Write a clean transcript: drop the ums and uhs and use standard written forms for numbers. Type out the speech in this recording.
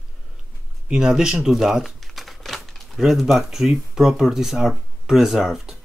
In addition to that, Red-Black tree properties are preserved.